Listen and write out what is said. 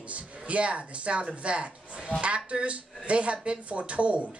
Yeah, the sound of that. Actors, they have been foretold.